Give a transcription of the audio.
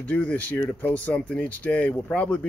Do this year to post something each day will probably be.